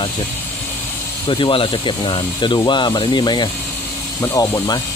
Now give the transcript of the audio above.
เช็ด เพื่อที่ว่าเราจะเก็บงานจะดูว่ามันไอ้นี่ไหมไง มันออกหมดไหม